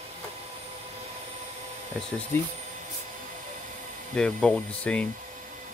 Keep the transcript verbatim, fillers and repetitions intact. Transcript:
S S D. They're both the same.